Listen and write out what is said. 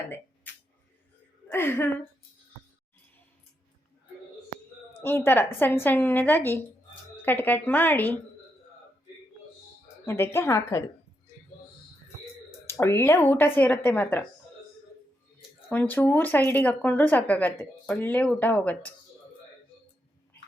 ಈ ಥರ ಸಣ್ಣ ಸಣ್ಣದಾಗಿ ಕಟ್ ಕಟ್ ಮಾಡಿ ಇದಕ್ಕೆ ಹಾಕೋದು. ಒಳ್ಳೆ ಊಟ ಸೇರುತ್ತೆ ಮಾತ್ರ. ಒಂಚೂರು ಸೈಡಿಗೆ ಹಾಕ್ಕೊಂಡ್ರೂ ಸಾಕಾಗತ್ತೆ, ಒಳ್ಳೆ ಊಟ ಹೋಗುತ್ತೆ.